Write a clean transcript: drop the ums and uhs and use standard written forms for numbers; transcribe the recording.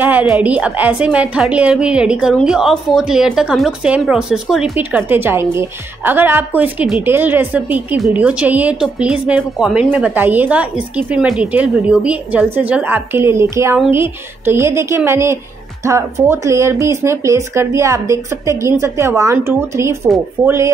है रेडी। अब ऐसे मैं थर्ड लेयर भी रेडी करूंगी और फोर्थ लेयर तक हम लोग सेम प्रोसेस को रिपीट करते जाएंगे। अगर आपको इसकी डिटेल रेसिपी की वीडियो चाहिए तो प्लीज़ मेरे को कमेंट में बताइएगा, इसकी फिर मैं डिटेल वीडियो भी जल्द से जल्द आपके लिए लेके आऊँगी। तो ये देखिए मैंने फोर्थ लेयर भी इसमें प्लेस कर दिया। आप देख सकते हैं, गिन सकते हैं 1 2 3 4, 4 लेयर।